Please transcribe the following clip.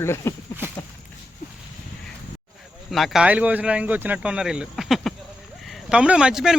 నా కాయలు కోసడానికి వచ్చినట్టు ఉన్నారు వీళ్ళు. తమ్ముడు మర్చిపోయాను.